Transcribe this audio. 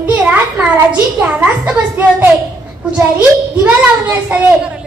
मंदिरात महाराजी ध्यानास्थ बसले होते. पुजारी दिवा लावण्यास आले.